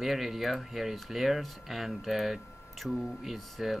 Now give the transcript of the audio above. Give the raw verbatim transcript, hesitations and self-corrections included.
Layer area, here is layers, and uh, two is uh,